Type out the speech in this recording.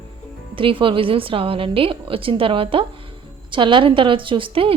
3-4 whistles రావాలండి. వచ్చిన తర్వాత చల్లారిన తర్వాత చూస్తే